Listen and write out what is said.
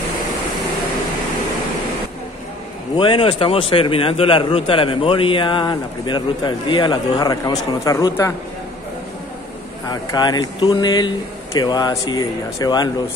Bueno, estamos terminando la ruta de la memoria, la primera ruta del día. Las dos arrancamos con otra ruta. Acá en el túnel que va así, ya se van los